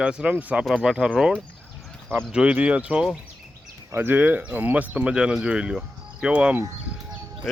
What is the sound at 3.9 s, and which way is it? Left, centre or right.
Speech, right.